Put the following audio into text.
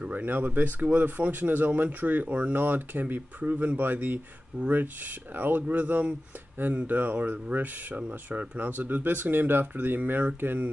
Right now, but basically whether a function is elementary or not can be proven by the Risch algorithm, and or Risch, I'm not sure how to pronounce it. It was basically named after the American